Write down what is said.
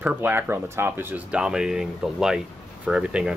Purple Acro on the top is just dominating the light for everything.